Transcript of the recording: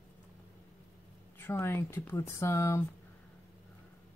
Trying to put some.